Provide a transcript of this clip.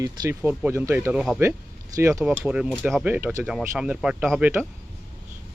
3-4 পর্যন্ত এটারও হবে, 3 অথবা 4-এর মধ্যে হবে। এটা হচ্ছে জামার সামনের পার্টটা হবে এটা।